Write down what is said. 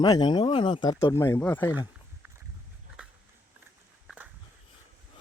มาอย่างน้อยเนาะตัดต้นไม้บ่ไทยนั่น